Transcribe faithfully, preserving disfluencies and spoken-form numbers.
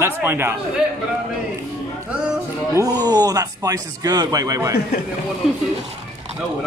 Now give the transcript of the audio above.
Let's find out. Ooh, that spice is good. Wait, wait, wait.